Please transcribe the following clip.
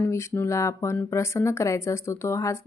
विष्णूला आपण प्रसन्न करायचा असतो, तो हाच.